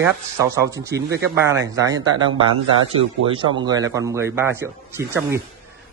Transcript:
TH6699W3 này, giá hiện tại đang bán giá trừ cuối cho mọi người là còn 13.900.000.